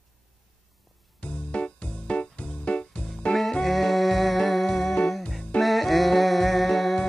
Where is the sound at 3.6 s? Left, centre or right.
Centre.